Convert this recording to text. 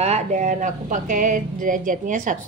Dan aku pakai derajatnya 100.